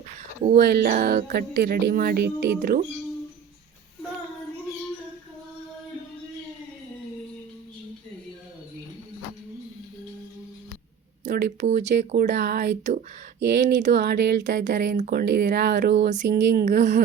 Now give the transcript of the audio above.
ಹೂವು ಎಲ್ಲ ಕಟ್ಟಿ ರೆಡಿ ಮಾಡಿ ಇಟ್ಟಿದ್ರು. ನೋಡಿ, ಪೂಜೆ ಕೂಡ ಆಯಿತು. ಏನಿದು ಹಾಡು ಹೇಳ್ತಾ ಇದ್ದಾರೆ ಅಂದ್ಕೊಂಡಿದ್ದೀರಾ? ಅವರು ಸಿಂಗಿಂಗ್.